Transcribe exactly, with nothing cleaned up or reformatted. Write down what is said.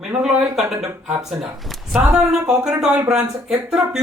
Mineral oil കണ്ടന്റും absent ആണ്. സാധാരണ coconut oil brands എത്ര.